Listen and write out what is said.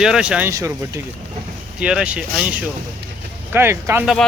1380 रुपये. ठीक आहे, 1380 रुपये. काय कांदा?